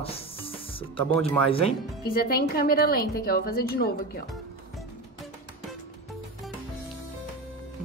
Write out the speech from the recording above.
Nossa, tá bom demais, hein? Fiz até em câmera lenta aqui, ó. Vou fazer de novo aqui, ó.